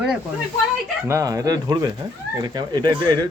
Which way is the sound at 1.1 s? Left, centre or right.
Centre.